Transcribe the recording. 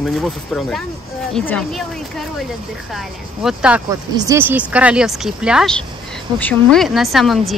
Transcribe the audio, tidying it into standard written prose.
На него со стороны. Там Идем. Королева и король отдыхали. Вот так вот. И здесь есть королевский пляж. В общем, мы на самом деле.